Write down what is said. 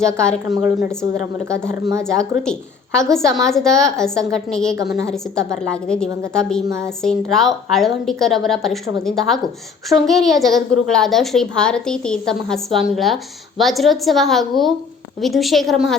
ಕಾರ್ಯಕ್ರಮಗಳು ನಡೆಸುವುದರ ಮೂಲಕ ಧರ್ಮ ಜಾಗೃತಿ ಹಾಗೂ ಸಮಾಜದ ಸಂಘಟನೆಗೆ ಗಮನ ಹರಿಸುತ್ತಾ ಬರಲಾಗಿದೆ. ದಿವಂಗತ ಭೀಮಸೇನ್ ರಾವ್ ಅಳವಂಡಿಕರ್ ಅವರ ಪರಿಶ್ರಮದಿಂದ ಹಾಗೂ ಶೃಂಗೇರಿಯ ಜಗದ್ಗುರುಗಳಾದ ಶ್ರೀ ಭಾರತೀ ತೀರ್ಥ ಮಹಾಸ್ವಾಮಿಗಳ ವಜ್ರೋತ್ಸವ ಹಾಗೂ ವಿಧುಶೇಖರ ಮಹಾ.